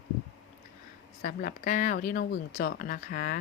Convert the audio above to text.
สำหรับ9ที่น้องหวึงเจาะนะคะ